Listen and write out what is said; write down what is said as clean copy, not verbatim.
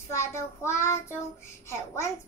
Father Hua Zhong had once